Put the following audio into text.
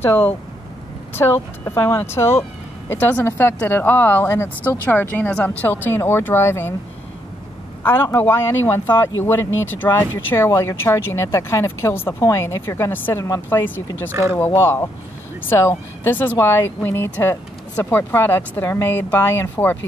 Still tilt if I want to tilt. It doesn't affect it at all, and it's still charging as I'm tilting or driving. I don't know why anyone thought you wouldn't need to drive your chair while you're charging it. That kind of kills the point. If you're going to sit in one place, you can just go to a wall. So this is why we need to support products that are made by and for people.